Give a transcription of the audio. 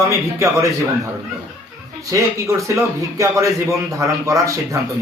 আমি ভিক্ষা করে জীবন ধারণ করব। সে কি করছিল? ভিক্ষা করে জীবন ধারণ করার সিদ্ধান্ত।